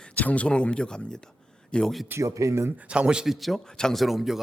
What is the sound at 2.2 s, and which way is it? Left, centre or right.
Speech, right.